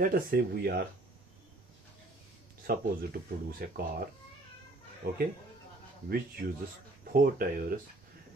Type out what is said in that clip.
Let us say we are supposed to produce a car, okay, which uses 4 tires.